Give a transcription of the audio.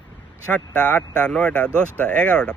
7টা, 8টা, 9টা, 10টা, 11টা।